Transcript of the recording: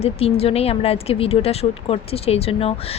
তিনজনেই আমরা আজকে ভিডিওটা শ্যুট করছি, সেই জন্য।